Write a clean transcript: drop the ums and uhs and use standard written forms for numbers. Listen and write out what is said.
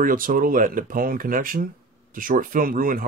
Total at Nippon Connection. The short film Ruined.